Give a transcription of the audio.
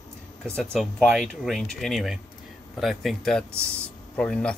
because that's a wide range anyway. But I think that's probably